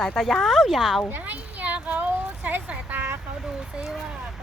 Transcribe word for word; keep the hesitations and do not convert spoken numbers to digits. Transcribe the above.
สายตายาวยาว เดี๋ยวให้เฮียเขาใช้สายตาเขาดูซิว่า